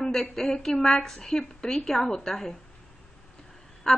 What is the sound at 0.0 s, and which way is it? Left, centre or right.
A woman's voice, centre.